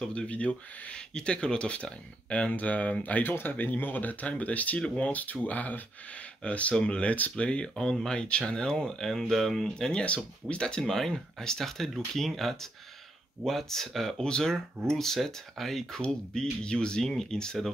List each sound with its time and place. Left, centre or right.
0.0 s speech: left
4.7 s speech: left
5.1 s speech: left
6.7 s speech: left
7.3 s speech: left
10.0 s speech: left
10.8 s speech: centre
16.0 s speech: left